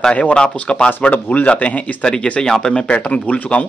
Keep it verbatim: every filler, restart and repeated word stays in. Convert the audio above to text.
है और आप उसका पासवर्ड भूल जाते हैं। इस तरीके से यहाँ पे मैं पैटर्न भूल चुका हूँ।